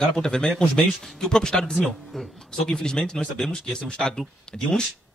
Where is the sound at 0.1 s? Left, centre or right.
Centre.